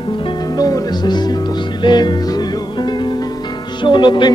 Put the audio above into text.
No necesito silencio, yo no tengo.